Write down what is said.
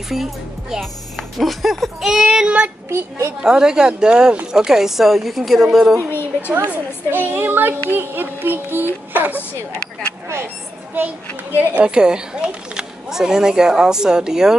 Feet? Yeah. And my feet. Oh, they got Dove. Okay, so you can get a little. And my feet. Oh shoot, I forgot the rest. Okay. So then they got also deodorant.